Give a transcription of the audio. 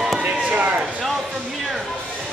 Take charge. No, from here.